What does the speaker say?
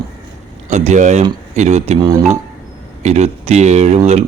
അധ്യായം 23, 27 മുതൽ.